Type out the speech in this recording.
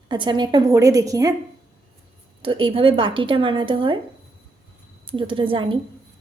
আচ্ছা, আমি একটা ভরে দেখি। হ্যাঁ, তো এইভাবে বাটিটা বানাতে হয় যতটা জানি।